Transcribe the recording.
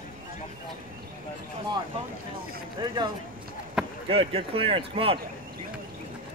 Come on. There you go. Good, good clearance. Come on.